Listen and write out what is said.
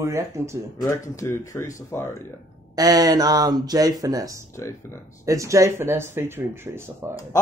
Reacting to? Reacting to Tree Safari, yeah. And Jay Finesse. Jay Finesse. It's Jay Finesse featuring Tree Safari.